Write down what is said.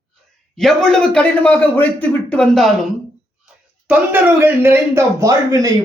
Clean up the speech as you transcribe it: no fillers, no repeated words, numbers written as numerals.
எவ்வளவு கடினமாக உழைத்து விட்டு வந்தாலும் தொந்தரவுகள் நிறைந்த வாழ்வினை